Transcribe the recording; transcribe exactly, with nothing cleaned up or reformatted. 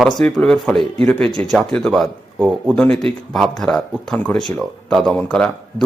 ফরাসি বিপ্লবের ফলে ইউরোপে যে জাতীয়তাবাদ ও উদারনৈতিক ভাবধারার উত্থান ঘটেছিল তা দমন করা।